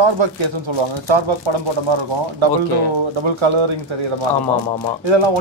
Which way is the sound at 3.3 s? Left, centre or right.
Right.